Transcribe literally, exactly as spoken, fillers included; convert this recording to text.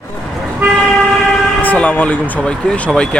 আসসালামু আলাইকুম সবাইকে সবাইকে।